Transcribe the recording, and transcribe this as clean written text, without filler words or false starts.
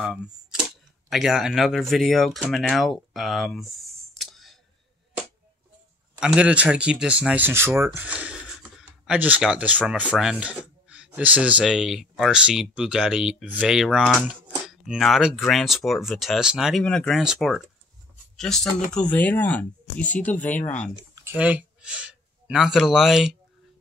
I got another video coming out. I'm going to try to keep this nice and short. I just got this from a friend. This is a RC Bugatti Veyron. Not a Grand Sport Vitesse, not even a Grand Sport. Just a little Veyron. You see the Veyron, okay? Not gonna lie,